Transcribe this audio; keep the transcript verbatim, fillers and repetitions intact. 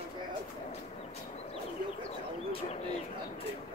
Vô cái chậu cái đi.